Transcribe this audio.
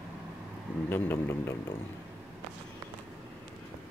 Num num num num num.